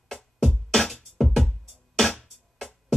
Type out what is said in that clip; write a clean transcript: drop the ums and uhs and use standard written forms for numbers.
(no speech)